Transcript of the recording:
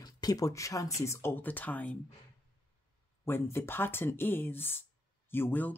people chances all the time, when the pattern is you will